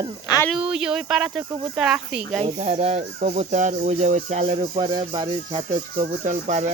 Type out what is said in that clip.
আর ওই পাড়াতে কবুতর আছে গাইস। ওটা কবুতর ওই যে ওই চালের উপরে বাড়ির সাথে কবুতর পারে।